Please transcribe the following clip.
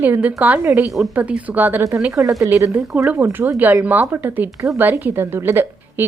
இருந்து கால்நடை உற்பத்தி சுகாதார திணைக்களத்திலிருந்து குழு ஒன்று யாழ் மாவட்டத்திற்கு வருகை தந்துள்ளது.